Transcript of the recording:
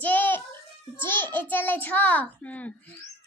J H L A ঝ।